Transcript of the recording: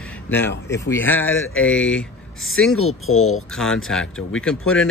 Now, if we had a single pole contactor, we can put in